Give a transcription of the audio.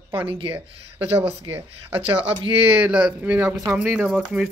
पानी गया है, रचा बस गया है। अच्छा, अब ये मैंने आपके सामने ही नमक मिर्च।